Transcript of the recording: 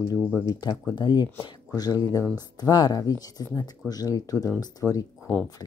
Ljubav i tako dalje, ko želi da vam stvara, vi ćete znati ko želi tu da vam stvori konflikt.